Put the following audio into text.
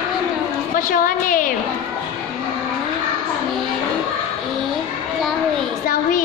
What's your name? My name is Zahui. Zahui.